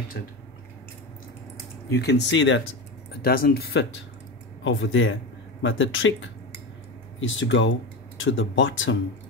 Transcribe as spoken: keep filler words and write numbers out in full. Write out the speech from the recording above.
You can see that it doesn't fit over there, but the trick is to go to the bottom.